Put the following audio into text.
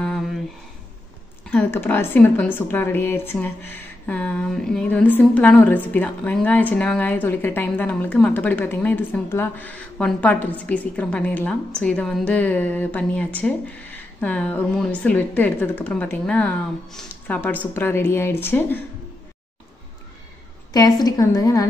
அதுக்கப்புறம் அரிசி பருப்பு வந்து சூப்பராக ரெடி ஆயிடுச்சுங்க. இது வந்து சிம்பிளான ஒரு ரெசிபி தான். வெங்காயம், சின்ன வெங்காயம் தொளிக்கிற டைம் தான் நம்மளுக்கு. மற்றபடி பார்த்திங்கன்னா இது சிம்பிளாக one part recipe, சீக்கிரம் பண்ணிடலாம். ஸோ இதை வந்து பண்ணியாச்சு. ஒரு 3 விசில் விட்டு எடுத்ததுக்கப்புறம் பார்த்திங்கன்னா சாப்பாடு சூப்பராக ரெடி ஆயிடுச்சு. கேசரிக்கு வந்துங்க நான்